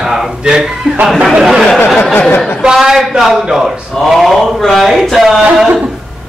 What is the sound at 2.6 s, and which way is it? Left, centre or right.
A man's voice, centre.